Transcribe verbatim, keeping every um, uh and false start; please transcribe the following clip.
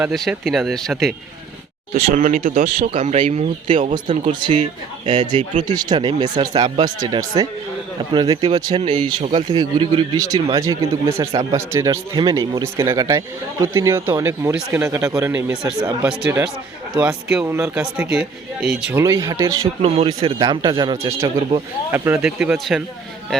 বাংলাদেশে তিনাদের সাথে। তো সম্মানিত দর্শক, আমরা এই মুহূর্তে অবস্থান করছি আহ, যেই প্রতিষ্ঠানে মেসার্স আব্বাস ট্রেডার্সে। আপনারা দেখতে পাচ্ছেন, এই সকাল থেকে গুড়ি গুড়ি বৃষ্টির মাঝে কিন্তু মেসার্স আব্বাস ট্রেডার্স থেমে নেই মরিচ কেনাকাটায়। প্রতিনিয়ত অনেক মরিচ কেনাকাটা করেন এই মেসার্স আব্বাস ট্রেডার্স। তো আজকে ওনার কাছ থেকে এই ঝোলই হাটের শুকনো মরিচের দামটা জানার চেষ্টা করব। আপনারা দেখতে পাচ্ছেন। আহ,